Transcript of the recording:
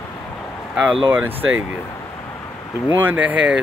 Our Lord and Savior, the one that has